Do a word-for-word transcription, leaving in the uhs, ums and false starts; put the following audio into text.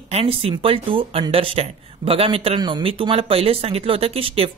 And simple to understand. बघा मित्रांनो, मी तुम्हाला पहिलेच सांगितलं होतं की स्टेप.